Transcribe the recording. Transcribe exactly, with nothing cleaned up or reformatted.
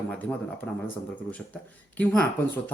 माध्यमातून आपण आम्हाला संपर्क करू शकता किंवा आपण स्वतः.